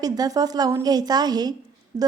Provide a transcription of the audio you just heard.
Pizza sauce लावून घ्यायचा आहे.